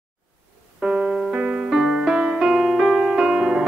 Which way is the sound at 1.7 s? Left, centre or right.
Centre.